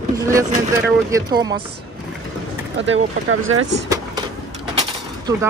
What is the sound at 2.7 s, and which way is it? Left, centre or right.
Speech, right.